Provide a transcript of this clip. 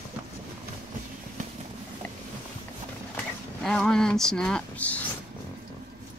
That one unsnaps.